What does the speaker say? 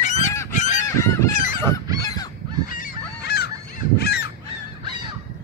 (no speech)